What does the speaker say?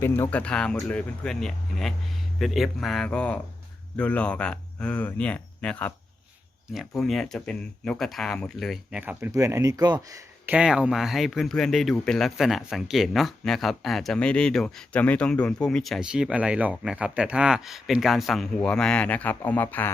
เป็นนกกระทาหมดเลยเพื่อนๆเนี่ยเห็นไหมเป็น F มาก็โดนหลอกอ่ะเออเนี่ยนะครับ เนี่ยพวกนี้จะเป็นนกกระทาหมดเลยนะครับเพื่อนๆอันนี้ก็แค่เอามาให้เพื่อนๆได้ดูเป็นลักษณะสังเกตเนาะนะครับอาจจะไม่ได้โดนจะไม่ต้องโดนพวกมิจฉาชีพอะไรหรอกนะครับแต่ถ้าเป็นการสั่งหัวมานะครับเอามาผ่า